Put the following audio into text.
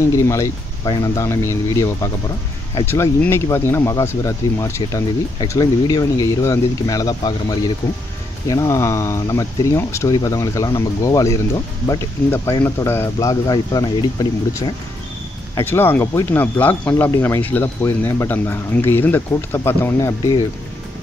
வெள்ளியங்கிரி மலை பயணம் தான் நம்ம இந்த வீடியோவை பார்க்க போகிறோம். ஆக்சுவலாக இன்றைக்கி பார்த்தீங்கன்னா மகா சிவராத்திரி மார்ச் 8ஆம் தேதி. ஆக்சுவலாக இந்த வீடியோவை நீங்கள் 20ஆம் தேதிக்கு மேலே தான் பார்க்குற மாதிரி இருக்கும். ஏன்னா நம்ம தெரியும் ஸ்டோரி பார்த்தவங்களுக்கெல்லாம் நம்ம கோவாவில் இருந்தோம். பட் இந்த பயணத்தோட vlog தான் இப்போ தான் நான் எடிட் பண்ணி முடித்தேன். ஆக்சுவலாக அங்கே போயிட்டு நான் vlog பண்ணலாம் அப்படிங்கிற மைண்ட் செட்டில் தான் போயிருந்தேன். பட் அங்கே இருந்த கூட்டத்தை பார்த்த உடனே அப்படியே.